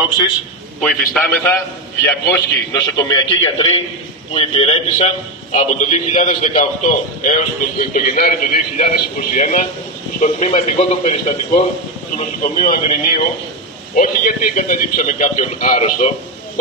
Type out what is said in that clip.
Που υφιστάμεθα 200 νοσοκομειακοί γιατροί που υπηρέτησαν από το 2018 έως το Γενάρη του 2021 στο τμήμα επειγόντων περιστατικών του νοσοκομείου Αγρινίου, όχι γιατί εγκαταλείψαμε κάποιον άρρωστο.